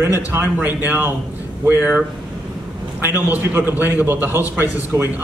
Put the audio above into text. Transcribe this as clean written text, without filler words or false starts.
In a time right now where I know most people are complaining about the house prices going